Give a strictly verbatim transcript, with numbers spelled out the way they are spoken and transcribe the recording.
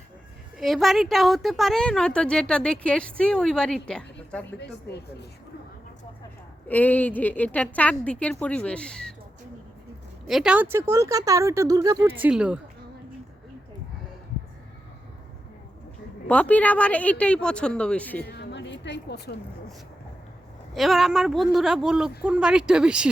এ বাড়িটা হতে পারে, নয়তো যেটা দেখে এসছি ওই বাড়িটা। এই যে এটা চারদিকের পরিবেশ। এটা হচ্ছে কলকাতা আর ওইটা দুর্গাপুর ছিল। পপির আবার এইটাই পছন্দ বেশি। আমার এটাই পছন্দ। এবার আমার বন্ধুরা বলুক কোন বাড়িটা বেশি।